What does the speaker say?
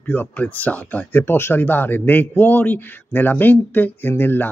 Più apprezzata e possa arrivare nei cuori, nella mente e nell'anima.